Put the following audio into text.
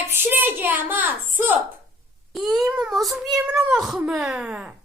Bişirəcəyəm ha, sup. İyi mama, sup yemirəm axı mən.